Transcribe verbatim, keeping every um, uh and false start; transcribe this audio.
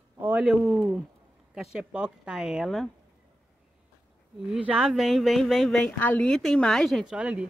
Olha o cachepó que tá ela. E já vem, vem, vem, vem. Ali tem mais, gente, olha ali.